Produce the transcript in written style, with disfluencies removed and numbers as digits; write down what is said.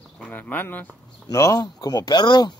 Con las manos. ¿No? ¿Como perro?